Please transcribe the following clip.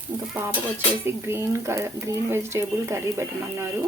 ఇంకా పాపకు వచ్చేసి green vegetable curry పెట్టమన్నారు.